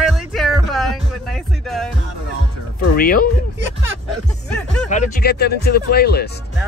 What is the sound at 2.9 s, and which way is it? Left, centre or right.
Speech, left.